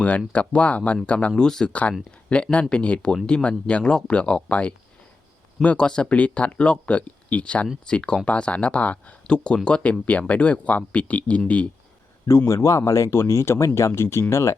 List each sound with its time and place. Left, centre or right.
0.3 s speech: left
1.7 s speech: left
12.6 s speech: left
13.1 s speech: left